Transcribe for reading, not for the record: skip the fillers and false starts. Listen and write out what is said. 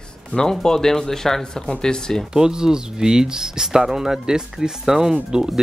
Não podemos deixar isso acontecer. Todos os vídeos estarão na descrição